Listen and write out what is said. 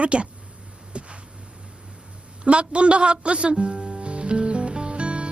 Bak bunda haklısın.